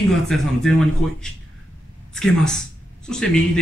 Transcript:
ング敦也さんの前腕にこうつけます。そして右手。